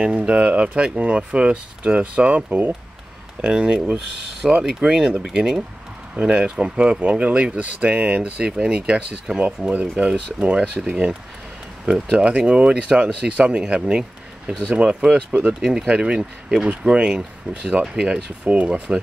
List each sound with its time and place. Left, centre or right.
0.3 s speech: right
6.1 s speech: right